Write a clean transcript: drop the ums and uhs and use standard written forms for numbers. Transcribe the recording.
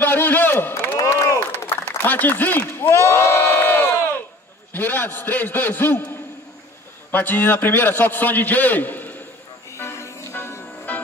Barulho! Martinzinho! Jurados, 3, 2, 1. Martinzinho na primeira, solta o som, DJ.